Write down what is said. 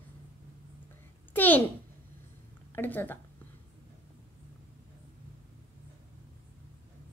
தேன் அடுத்ததான்.